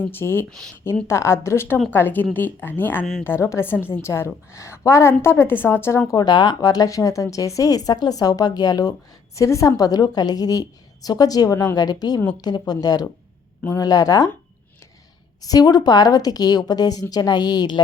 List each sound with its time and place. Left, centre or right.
0.1 s a woman's voice: left
6.1 s speech: left
9.3 s a woman's voice: left
15.4 s a woman's voice: left